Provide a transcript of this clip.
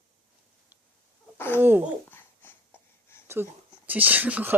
오. 저 뒤지는 것 같아.